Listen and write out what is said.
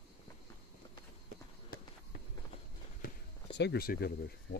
So, Graciev Yellow Bush, what